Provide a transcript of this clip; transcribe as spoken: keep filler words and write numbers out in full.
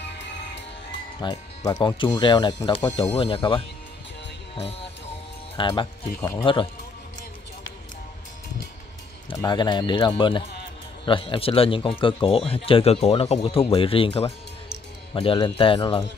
Đấy, và con chuông reo này cũng đã có chủ rồi nha các bác. Đấy, hai bác chuyển khoản hết rồi. Ba cái này em để ra bên này. Rồi em sẽ lên những con cơ cổ. Chơi cơ cổ nó có một cái thú vị riêng các bác. Mà đeo lên tay nó là.